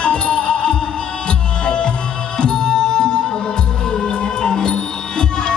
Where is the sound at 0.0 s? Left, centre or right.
Left.